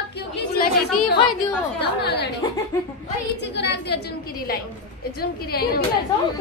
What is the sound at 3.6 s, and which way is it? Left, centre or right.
Speech, left.